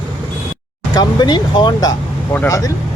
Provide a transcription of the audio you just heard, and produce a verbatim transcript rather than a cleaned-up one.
Company Honda. ഹോണ്ടയുടെ. അതിൽ.